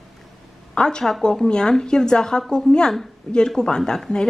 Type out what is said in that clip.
Աջակողմյան և ձախակողմյան երկու վանդակները։